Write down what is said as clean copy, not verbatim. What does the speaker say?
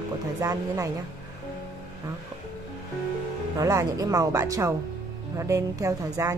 Của thời gian như thế này nhá. Đó. Nó là những cái màu bã trầu, nó lên theo thời gian.